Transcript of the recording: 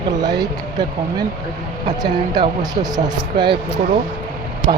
Like, একটা comment আর চ্যানেলটা অবশ্যই সাবস্ক্রাইব করো।